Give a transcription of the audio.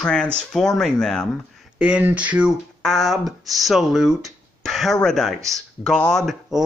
Transforming them into absolute paradise, God.